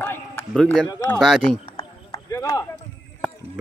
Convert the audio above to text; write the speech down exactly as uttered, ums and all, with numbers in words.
Brilliant batting.